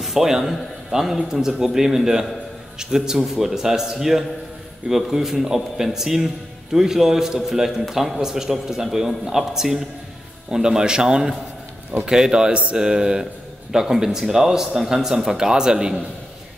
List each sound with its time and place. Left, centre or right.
0.0 s speech: centre